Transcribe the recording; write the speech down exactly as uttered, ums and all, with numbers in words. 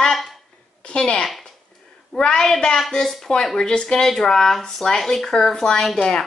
Up, connect. Right about this point, we're just gonna draw a slightly curved line down.